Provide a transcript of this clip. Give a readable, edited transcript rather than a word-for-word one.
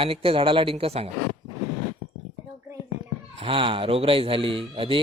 आणि त्या झाडाला डिंक सांगा. रोगराई झाल्यावर. हां, रोगराई झाली अधिक.